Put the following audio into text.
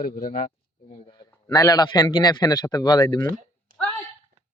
ঘুরে না। নাইলে একটা ফ্যান কিনে ফ্যানের সাথে বাজাই দিমু।